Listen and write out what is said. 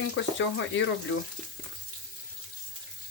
З цього і роблю.